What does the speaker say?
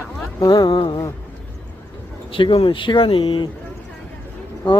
지금은 시간이.